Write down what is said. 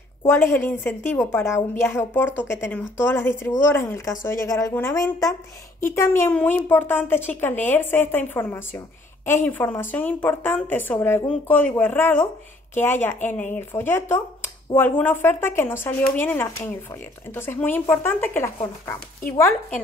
Cuál es el incentivo para un viaje a Oporto que tenemos todas las distribuidoras en el caso de llegar a alguna venta. Y también muy importante, chicas, leerse esta información. Es información importante sobre algún código errado que haya en el folleto o alguna oferta que no salió bien en el folleto. Entonces es muy importante que las conozcamos. Igual en